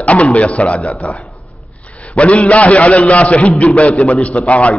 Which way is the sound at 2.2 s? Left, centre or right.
Left.